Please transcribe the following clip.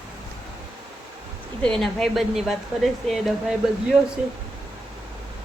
એ તો એના ભાઈબંધની વાત કરે છે, એના ભાઈબંધ લ્યો છે.